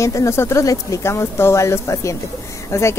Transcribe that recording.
Nosotros le explicamos todo a los pacientes. O sea que